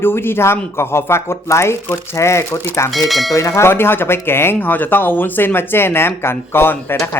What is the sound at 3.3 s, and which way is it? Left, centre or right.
Speech, left.